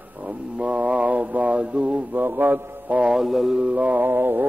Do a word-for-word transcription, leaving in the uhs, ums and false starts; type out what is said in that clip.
أما بعد، فقد قال الله.